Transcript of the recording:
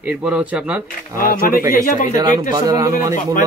এরপরে হচ্ছে আপনার ছোট প্যাকেজটা, এটার বাজারের আনুমানিক মূল্য।